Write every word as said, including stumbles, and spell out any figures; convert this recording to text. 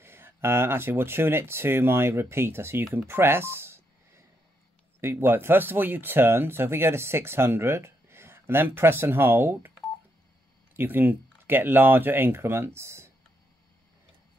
Uh, actually, we'll tune it to my repeater. So you can press. Well, first of all, you turn. So if we go to six hundred and then press and hold, you can get larger increments.